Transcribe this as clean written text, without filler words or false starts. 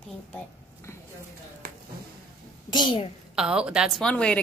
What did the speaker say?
Paint, but there. Oh, that's one way to